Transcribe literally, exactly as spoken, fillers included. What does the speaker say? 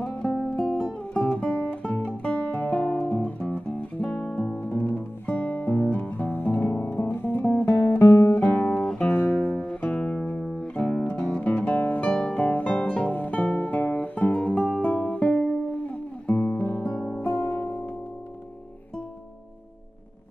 (no speech)